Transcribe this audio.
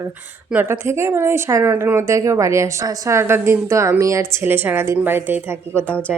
9টা থেকে মানে 9:30টার মধ্যে কেউ বাড়ি আসে। আর সারাটা দিন তো আমি আর ছেলে সারাদিন বাড়িতেই থাকি, কোথাও যাই।